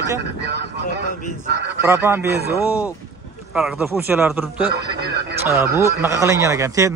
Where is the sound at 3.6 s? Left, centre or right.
Centre.